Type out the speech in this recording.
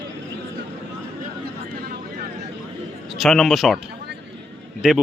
6 নম্বর shot Debu.